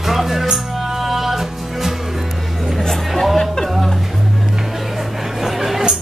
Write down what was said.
From your attitude, all the.